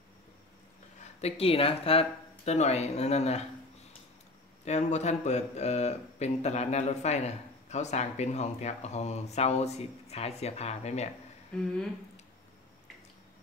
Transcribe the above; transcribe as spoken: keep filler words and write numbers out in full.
ตะกี้นะ ถ้าตะหน่อยนั่นนะ แต่มันบ่ทันเปิดเอ่อเป็นตลาดนัดรถไฟนะเขาสร้างเป็นห้องแถวห้องเช่าสิขายเสื้อผ้าไหมแม่ อืม